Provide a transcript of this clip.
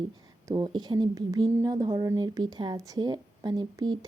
তো এখানে বিভিন্ন ধরনের পিঠা আছে, মানে পিঠা।